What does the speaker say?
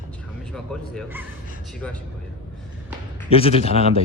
잠시만 꺼주세요. 지루하실 거예요. 여자들 다 나간다.